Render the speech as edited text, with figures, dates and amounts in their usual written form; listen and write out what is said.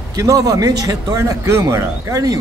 Que novamente retorna à Câmara. Carlinho,